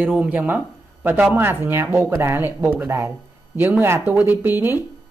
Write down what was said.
រួមអញ្ចឹងមក។ បន្ទាប់មកអាសញ្ញាបូកកដាលនេះ បូកដដែល។ យើងមើលអាតួទី2នេះ។